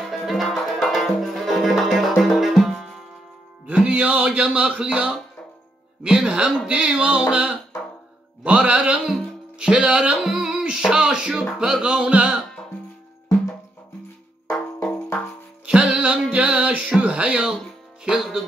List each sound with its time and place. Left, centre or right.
0.2 s music: centre
3.6 s music: right
6.7 s a sound: centre
8.5 s music: centre
15.6 s music: centre